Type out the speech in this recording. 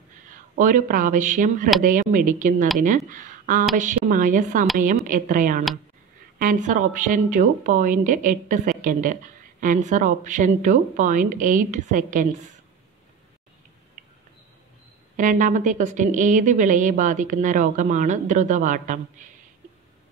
ഒരു പ്രാവശ്യം ഹൃദയം മിടിക്കുന്നതിന് ആവശ്യമായ സമയം എത്രയാണ്? Answer option 2 0.8 second. Answer option 2 0.8 seconds. രണ്ടാമത്തെ ക്വസ്റ്റ്യൻ, ഏത് വിളയെ ബാധിക്കുന്ന രോഗമാണ് ദ്രുതവാട്ടം?